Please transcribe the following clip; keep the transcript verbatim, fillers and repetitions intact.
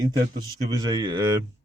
Inter troszeczkę wyżej e,